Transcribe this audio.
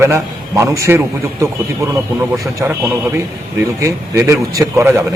না। মানুষের উপযুক্ত ক্ষতিপূরণ ও পুনর্বাসন ছাড়া কোনোভাবেই রেলের উচ্ছেদ করা যাবে না।